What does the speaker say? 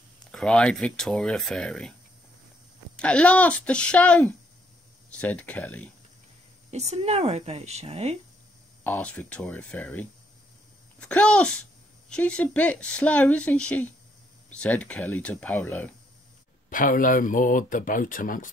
Cried Victoria Fairy. At last, the show, said Kelly. It's a narrowboat show? Asked Victoria Fairy. Of course. She's a bit slow, isn't she? Said Kelly to Polo. Polo moored the boat amongst